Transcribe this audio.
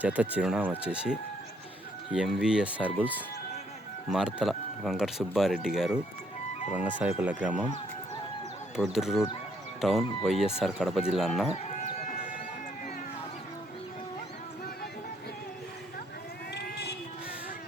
జత చిరునామా వచ్చేసి ఎంవిఎస్ఆర్ బుల్స్, మార్తల వెంకట సుబ్బారెడ్డి గారు, రంగసాయిపల్లె గ్రామం, ప్రొద్దుటూరు టౌన్, వైఎస్ఆర్ కడప జిల్లా అన్న.